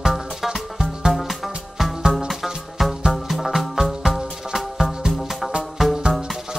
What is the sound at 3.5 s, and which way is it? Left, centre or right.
Music, centre.